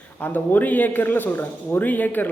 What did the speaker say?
அந்த ஒரு ஏக்கரில் சொல்கிறேன், ஒரு ஏக்கரில்.